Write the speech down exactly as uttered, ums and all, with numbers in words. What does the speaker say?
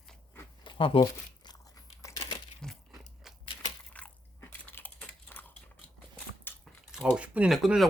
하나 더. 아우, 십 분 이내 끊으려고.